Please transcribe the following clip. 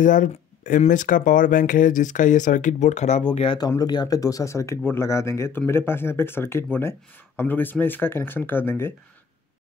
1000 mAh का power bank है जिसका ये सर्किट बोर्ड ख़राब हो गया है, तो हम लोग यहाँ पे दूसरा सर्किट बोर्ड लगा देंगे। तो मेरे पास यहाँ पे एक सर्किट बोर्ड है, हम लोग इसमें इसका कनेक्शन कर देंगे।